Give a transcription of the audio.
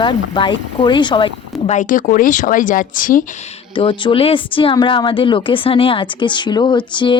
বাইকে করেই সবাই যাচ্ছি। তো চলে এসেছি আমরা আমাদের লোকেশানে। আজকে ছিল হচ্ছে।